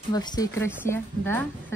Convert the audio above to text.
Во всей красе, да?